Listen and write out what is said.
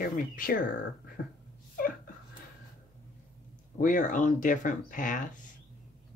Hear me pure. We are on different paths.